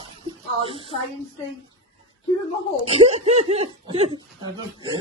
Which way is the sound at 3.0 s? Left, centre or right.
Centre.